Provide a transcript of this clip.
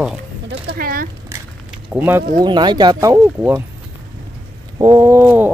Kuv mas kuv hnav ib co taub kuv.